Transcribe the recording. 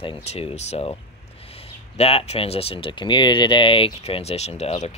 Thing too. So that transitioned to Community Day, transitioned to other.